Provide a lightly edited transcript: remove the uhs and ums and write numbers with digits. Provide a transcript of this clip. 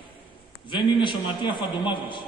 Δεν είναι σωματεία φαντομάδες.